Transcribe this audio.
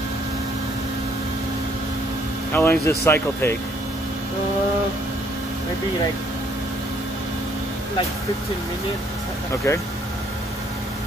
How long does this cycle take? Maybe like 15 minutes. Okay.